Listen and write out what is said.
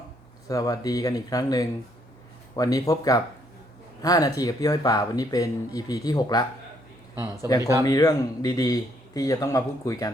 สวัสดีกันอีกครั้งหนึ่ง วันนี้พบกับ 5 นาทีกับพี่อ้อยป่า วันนี้เป็น EP ที่ 6 ละ สวัสดีครับ ยังคงมีเรื่องดีๆ ที่จะต้องมาพูดคุยกัน